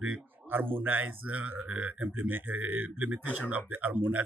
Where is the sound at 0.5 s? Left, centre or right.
Right.